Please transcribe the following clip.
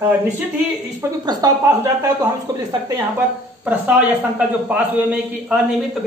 निश्चित ही इस पर भी प्रस्ताव पास हो जाता है, तो हम इसको भी लिख सकते हैं यहाँ पर प्रस्ताव या संकल्प जो पास हुए में कि अनियमित।